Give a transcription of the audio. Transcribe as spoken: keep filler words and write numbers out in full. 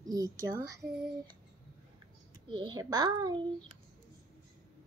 ये क्या है? ये है बाय।